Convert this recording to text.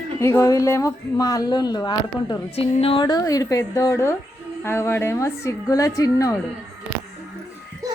ఇగో వీళ్ళేమో మా అల్లుళ్ళు ఆడుకుంటారు. చిన్నోడు, ఈడు పెద్దోడు, వాడేమో సిగ్గుల చిన్నోడు.